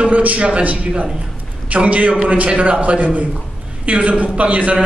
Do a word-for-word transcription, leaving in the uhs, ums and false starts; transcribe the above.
취약한 시기가 아니냐. 경제 여건은 제대로 악화되고 있고 이것은 국방 예산을